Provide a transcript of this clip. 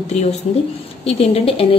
3 వస్తుంది. ఇది ఏంటంటే.